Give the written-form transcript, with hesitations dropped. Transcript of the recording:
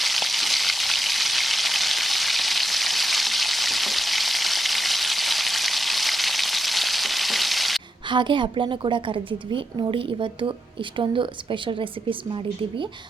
ಹಾಗೆ ಹಪ್ಪಳನೂ ಕೂಡ ಕರೆದಿದ್ವಿ. ನೋಡಿ, ಇವತ್ತು ಇಷ್ಟೊಂದು ಸ್ಪೆಷಲ್ ರೆಸಿಪೀಸ್ ಮಾಡಿದ್ದೀವಿ.